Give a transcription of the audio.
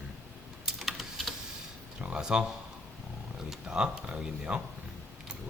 들어가서 여기 있다. 아, 여기 있네요.